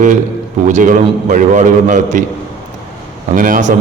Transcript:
പൂജകളും വഴിപാടുകളും നടത്തി. അങ്ങനെ ആ.